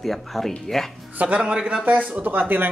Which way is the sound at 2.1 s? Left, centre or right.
Right.